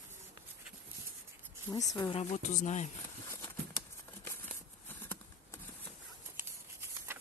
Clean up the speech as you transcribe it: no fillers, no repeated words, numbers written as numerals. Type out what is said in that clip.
Мы свою работу знаем.